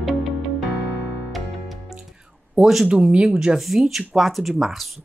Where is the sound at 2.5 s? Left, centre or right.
Centre.